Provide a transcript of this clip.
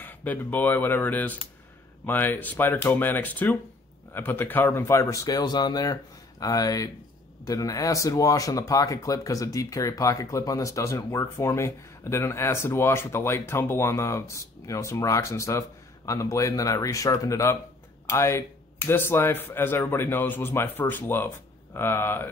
Baby boy, whatever it is. My Spyderco Manix 2. I put the carbon fiber scales on there. I did an acid wash on the pocket clip because the deep carry pocket clip on this doesn't work for me. I did an acid wash with a light tumble on the, you know, some rocks and stuff on the blade, and then I resharpened it up. This knife, as everybody knows, was my first love.